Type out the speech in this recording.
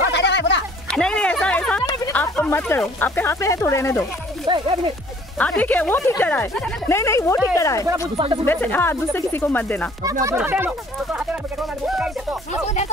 नहीं नहीं, ऐसा ऐसा आप मत करो, आपके हाथ में है तो रहने दो। हाँ ठीक है, वो ठीक करा है। नहीं नहीं, वो ठीक करा है वैसे। हाँ, दूसरे किसी को मत देना।